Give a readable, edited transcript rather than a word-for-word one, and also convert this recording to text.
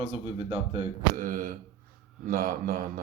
Razowy wydatek na